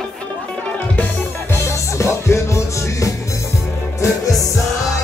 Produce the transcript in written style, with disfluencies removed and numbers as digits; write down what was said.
Svake noći tebe.